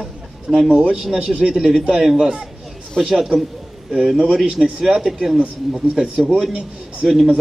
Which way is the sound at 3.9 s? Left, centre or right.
Right.